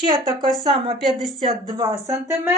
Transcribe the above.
Ще така сама 52 см.